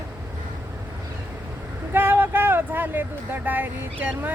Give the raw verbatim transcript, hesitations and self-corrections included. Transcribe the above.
गावगाव झाले दूध डायरी चेअरमन.